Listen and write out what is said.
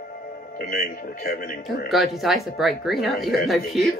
Their names were Kevin and Graham. Oh God, his eyes are bright green, aren't they? You've got no pupils.